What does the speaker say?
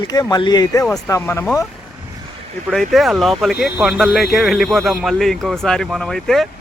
మళ్ళీ అయితే వస్తాం మనము. ఇప్పుడైతే ఆ లోపలికి కొండల్లోకే వెళ్ళిపోతాం మళ్ళీ ఇంకొకసారి మనమైతే.